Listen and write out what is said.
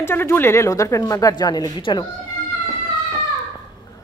चलो झूले ले लो उधर, फिर मैं घर जाने लगी। चलो।